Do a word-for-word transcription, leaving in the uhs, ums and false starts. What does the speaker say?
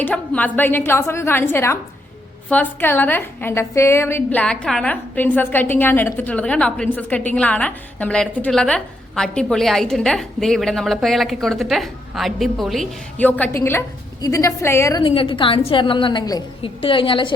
Item must by. ഞാൻ close view കാണിച്ചു തരാം. ഫസ്റ്റ് കളറ് എന്റെ ഫേവറേറ്റ് ബ്ലാക്ക് ആണ്. പ്രിൻസസ് കട്ടിംഗ് ആണ് എടുത്തിട്ടുള്ളത്, കണ്ടോ? പ്രിൻസസ് കട്ടിങ്ങിലാണ് നമ്മൾ എടുത്തിട്ടുള്ളത്. അടിപൊളി ആയിട്ടുണ്ട്. ദേ ഇവിടെ നമ്മൾ പേളൊക്കെ കൊടുത്തിട്ട് അടിപൊളി യോക്ക് കട്ടിങ്ങിൽ. ഇതിന്റെ ഫ്ലെയർ നിങ്ങൾക്ക് കാണിച്ചു തരണം എന്നുണ്ടെങ്കിൽ ഇട്ട് കഴിഞ്ഞാൽ.